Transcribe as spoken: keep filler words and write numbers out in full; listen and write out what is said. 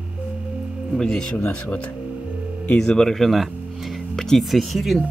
Вот здесь у нас вот изображена птица сирин.